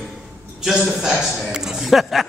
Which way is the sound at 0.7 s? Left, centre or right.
Centre.